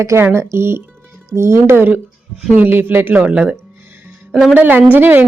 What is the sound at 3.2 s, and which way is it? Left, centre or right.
Speech, right.